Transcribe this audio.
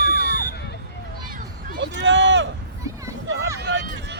건우야! 그거 하프라인 기준.